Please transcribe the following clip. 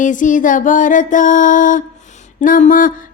ಸಿದ ಭಾರತ ನಮ್ಮ.